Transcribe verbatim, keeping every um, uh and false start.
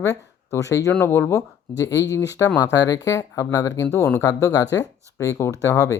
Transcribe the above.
তো সেই জন্য বলবো যে এই জিনিসটা মাথায় রেখে আপনাদের কিন্তু অনুখাদ্য গাছে স্প্রে করতে হবে।